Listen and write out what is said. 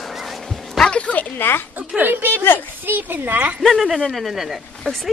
I could fit in there. You could. We'd be able to sleep in there. No, no, no, no, no, no, no, no. Oh, sleep.